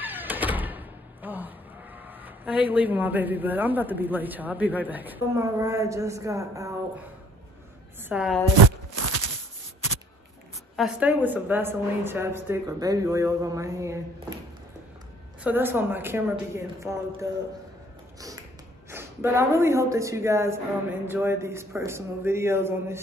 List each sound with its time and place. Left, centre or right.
0.0 s door: centre
2.0 s speech: centre
8.1 s speech: centre
8.5 s a sound: right
10.8 s speech: centre
15.4 s speech: centre
18.9 s speech: centre